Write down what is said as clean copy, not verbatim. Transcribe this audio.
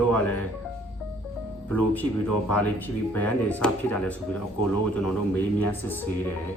တို့ကလည်းဘလို့ဖြစ်ပြီးတော့ဘာလေးဖြစ်ပြီးဘယ်ကနေစဖြစ်တာလဲဆိုပြီးတော့အကုန်လုံးကိုကျွန်တော်တို့မေးမြန်းစစ်ဆေးတယ်။